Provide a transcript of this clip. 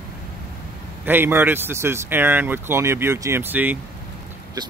Hey Myrtis, this is Aaron with Colonial Buick GMC. Just